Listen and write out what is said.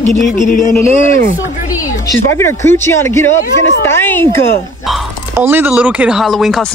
Get it, get it in the name. So dirty. She's wiping her coochie on it. Get up. It's going to stink. Only the little kid Halloween costume.